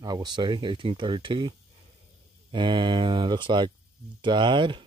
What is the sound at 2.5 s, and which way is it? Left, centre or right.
Speech, centre.